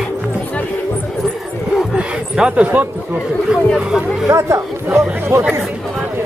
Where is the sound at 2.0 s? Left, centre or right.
Centre.